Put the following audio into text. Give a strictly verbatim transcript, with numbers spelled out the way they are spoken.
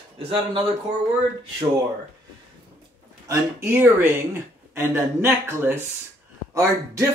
Is that another core word? Sure. An earring and a necklace are different.